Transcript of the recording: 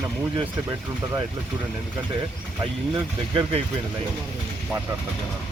Move చేస్తే better ఉంటుందా ఎట్లా చూడండి. ఎందుకంటే ఆ ఇల్లు దగ్గరికి అయిపోయింది లైన్. మాట్లాడతారు జనాలు.